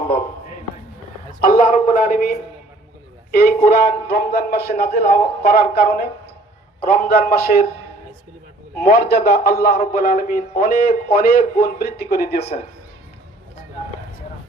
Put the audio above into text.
সম্ভব। আল্লাহ রাব্বুল আলামিন এই কোরআন রমজান মাসে নাজিল করার কারণে রমজান মাসের মর্যাদা আল্লাহ রাব্বুল আলামিন অনেক অনেক গুণ বৃদ্ধি করে দিয়েছেন।